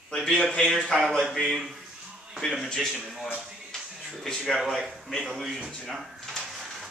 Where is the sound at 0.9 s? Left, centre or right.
Centre.